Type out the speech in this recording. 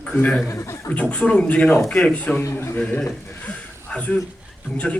그 촉수로 움직이는 어깨 액션 외에 아주 동작이.